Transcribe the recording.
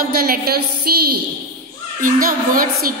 The letter C in the word.